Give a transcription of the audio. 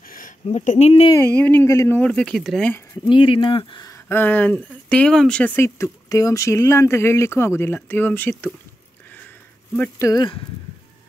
But ನಿನ್ನೆ ಈವ್ನಿಂಗಲ್ಲಿ ನೋಡಬೇಕಿದ್ರೆ ನೀರಿನ ತೇವಾಂಶ ಸಹ ಇತ್ತು. ತೇವಾಂಶ ಇಲ್ಲ ಅಂತ ಹೇಳಲಿಕ್ಕೂ ಆಗೋದಿಲ್ಲ, ತೇವಾಂಶ ಇತ್ತು. ಬಟ್.